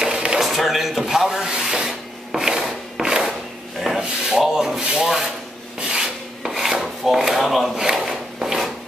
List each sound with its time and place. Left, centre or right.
0.0 s a sound: centre
0.5 s rub: centre
5.0 s speech: centre
5.8 s filing: centre
6.8 s drawer open or close: centre
7.8 s a sound: centre